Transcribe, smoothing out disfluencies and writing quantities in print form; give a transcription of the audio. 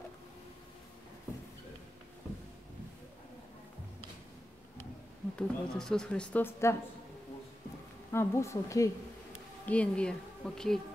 Вот тут вот Иисус Христос, да. А, Bus, окей. Gehen wir, окей.